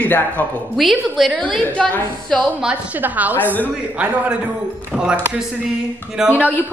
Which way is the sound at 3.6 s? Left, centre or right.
Centre.